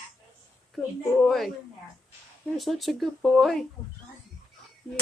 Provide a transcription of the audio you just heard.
Good boy. You're such a good boy.